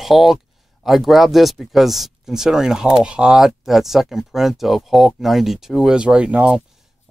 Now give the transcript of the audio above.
Hulk. I grabbed this because considering how hot that second print of Hulk 92 is right now,